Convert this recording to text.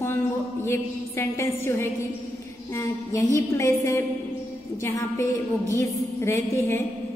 कौन वो, ये सेंटेंस जो है कि यही प्लेस है जहाँ पे वो गीज रहते हैं।